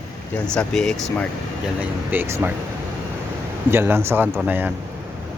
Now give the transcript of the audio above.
Diyan sa PX Mart. Diyan lang yung PX Mart. Diyan lang sa kanto na yan.